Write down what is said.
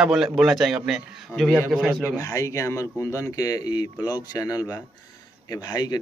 बोलना चाहेंगे अपने जो भी आपके फैंस लोग हैं? भाई के हमर कुंदन के ई ब्लॉग चैनल बा, ए भाई के।